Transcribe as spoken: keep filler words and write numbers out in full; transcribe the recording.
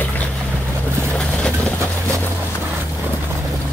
(no speech)